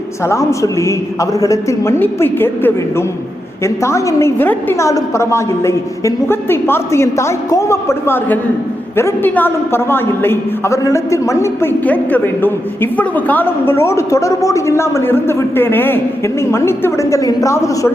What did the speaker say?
சலாம் சொல்லி அவர்களிடத்தில் மன்னிப்பை கேட்க வேண்டும். என் தாய் என்னை விரட்டினாலும் பரவாயில்லை, என் முகத்தை பார்த்து என் தாய் கோபப்படுவார்கள், விரட்டினாலும் பரவாயில்லை, அவர்களிடத்தில் மன்னிப்பை கேட்க வேண்டும். இவ்வளவு காலம் உங்களோடு தொடர்போடு இல்லாமல் இருந்து விட்டேனே, என்னை மன்னித்து விடுங்கள் என்றாவது சொல்ல.